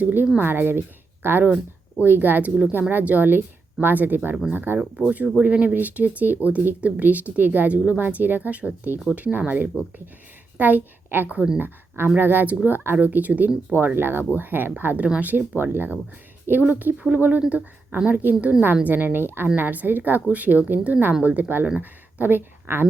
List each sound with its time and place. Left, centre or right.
0.0 s speech: right
5.0 s speech: right
9.7 s speech: left
10.6 s a woman's voice: right
15.0 s speech: right
21.4 s speech: right